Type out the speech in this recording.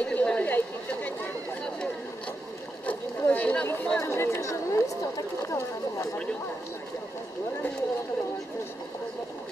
Журналистов так и.